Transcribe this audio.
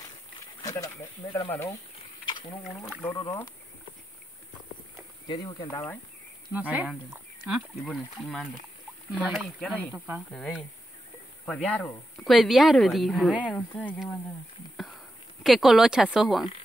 Mete la mano. 1, 1, 2, 2, 2. ¿Qué dijo que andaba, eh? No sé. Ahí anda. ¿Ah? Y por encima anda. No, quédate ahí, quédate ahí. No. Quédate ahí. Cueviaro. Cueviaro, dijo. A ver, ustedes, yo ando así. Qué colocha sos, Juan.